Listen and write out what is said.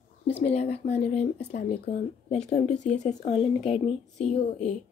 Bismillahirrahmanirrahim. Assalamu alaikum. Welcome to CSS Online Academy COA.